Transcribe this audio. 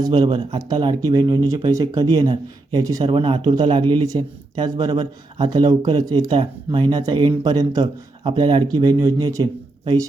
त्याचबरोबर आत्ता लाडकी बहीण योजनेचे पैसे कधी येणार याची सर्वांना आतुरता लागलेलीच आहे. त्याचबरोबर आता लवकरच येत्या महिन्याच्या एंडपर्यंत आपल्या लाडकी बहीण योजनेचे पैसे.